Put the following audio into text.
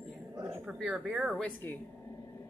Yeah. Would you prefer a beer or whiskey?